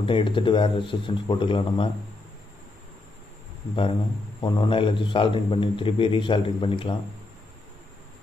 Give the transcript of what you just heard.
மட்டும் எடுத்துகிட்டு வேறு ரெசிஸ்டன்ஸ் போட்டுக்கலாம் நம்ம. பாருங்கள், ஒன்று ஒன்றா எல்லாத்தையும் சால்ட்ரிங் பண்ணி திருப்பி ரீசால்ட்ரிங் பண்ணிக்கலாம்.